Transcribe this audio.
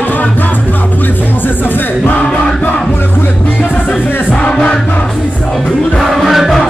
Pas pour les Français, ça fait. Pour le coup, les ça fait.